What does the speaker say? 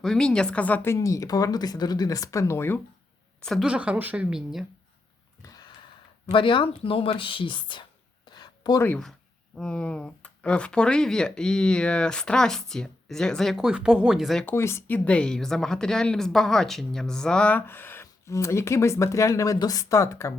Вміння сказати "ні" і повернутися до людини спиною — це дуже хороше вміння. Варіант номер 6. Порив. В пориві і страсті, за якою в погоні, за якоюсь ідеєю, за матеріальним збагаченням, за якимись матеріальними достатками.